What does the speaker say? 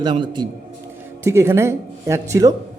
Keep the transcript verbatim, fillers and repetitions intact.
আমাদের তিন। ঠিক এখানে এক ছিল।